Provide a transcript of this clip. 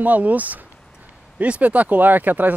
Uma luz espetacular aqui atrás.